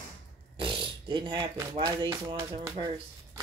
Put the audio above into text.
Didn't happen. Why is Ace of Wands in reverse?